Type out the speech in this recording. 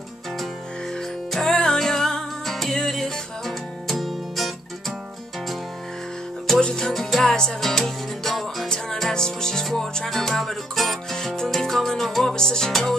Girl, you're beautiful. Boys with hungry eyes haven't beaten the door. I tell her that's what she's for, trying to rob her the core. To leave calling her whore, but so she knows.